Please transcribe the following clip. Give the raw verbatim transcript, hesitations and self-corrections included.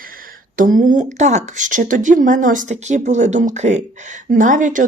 Тому так, ще тоді в мене ось такі були думки. Навіть.